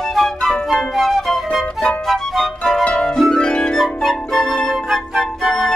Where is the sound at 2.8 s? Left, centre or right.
Centre.